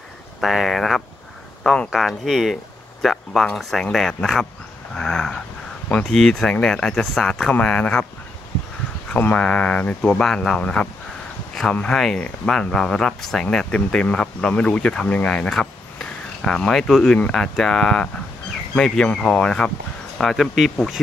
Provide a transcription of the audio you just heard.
แต่นะครับ ต้องการที่จะบังแสงแดดนะครับ บางทีแสงแดดอาจจะสาดเข้ามานะครับ เข้ามาในตัวบ้านเรานะครับ ทำให้บ้านเรารับแสงแดดเต็มๆครับเราไม่รู้จะทำยังไงนะครับ ไม้ตัวอื่นอาจจะ ไม่เพียงพอนะครับ จำปีปลูก